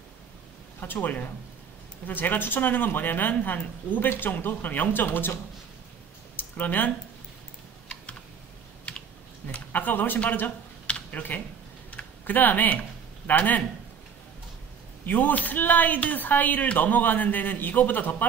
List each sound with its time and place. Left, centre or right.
0.7 s speech: left
6.3 s a sound: left
9.5 s speech: left
10.9 s a sound: left
11.9 s typing: left
13.3 s speech: left
15.0 s speech: left